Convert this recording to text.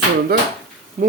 Sonunda.